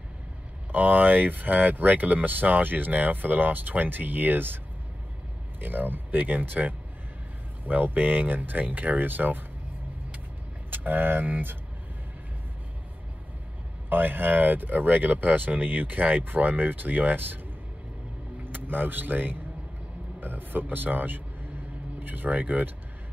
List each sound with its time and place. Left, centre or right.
0.7 s speech: right
5.6 s speech: right
10.7 s speech: right
13.8 s speech: right
18.4 s speech: right